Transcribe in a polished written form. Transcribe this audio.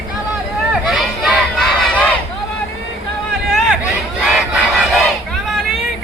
కావాలి. కావాలి. కావాలి. కావాలి.